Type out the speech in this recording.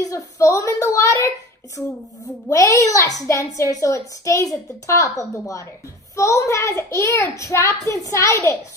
There's a foam in the water, it's way less denser, so it stays at the top of the water. Foam has air trapped inside it.